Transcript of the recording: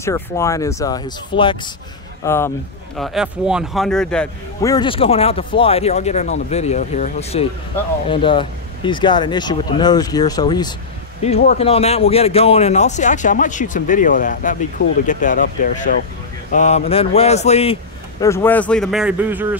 Here flying his Flex F100 that we were just going out to fly it. Here, I'll get in on the video here. Let's see. Uh-oh. And he's got an issue with the nose gear, so he's working on that. We'll get it going, and I'll see. Actually, I might shoot some video of that. That'd be cool to get that up there. So, and then Wesley, there's Wesley, the Mary Boozers.